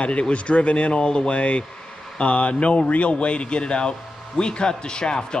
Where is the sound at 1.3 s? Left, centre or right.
Left.